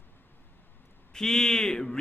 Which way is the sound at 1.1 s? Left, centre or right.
Centre.